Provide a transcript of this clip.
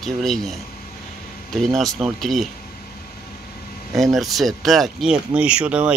Сопротивление. 13.03. НРЦ. Так, нет, мы еще давай.